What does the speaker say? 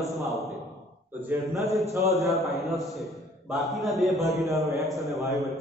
આવશે. તો ઝેડના જે 6000 માઇનસ છે, બાકીના બે ભાગીદારો એક્સ અને વાય વચ્ચે.